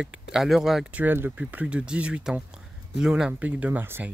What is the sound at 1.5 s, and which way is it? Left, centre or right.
Speech, right.